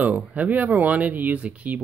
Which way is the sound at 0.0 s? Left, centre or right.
Centre.